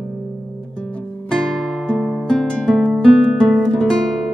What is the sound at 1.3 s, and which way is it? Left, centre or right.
Guitar, centre.